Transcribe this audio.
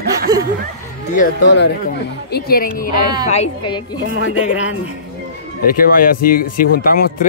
$10, como. Y quieren ir al Faisca y aquí. Como de grande. Es que vaya, si juntamos tres.